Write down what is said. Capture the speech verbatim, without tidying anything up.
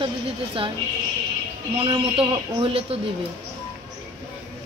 দিতে চায়, মনের মতো হলে তো দিবে।